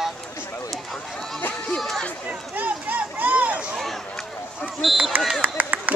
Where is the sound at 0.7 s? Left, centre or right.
Centre.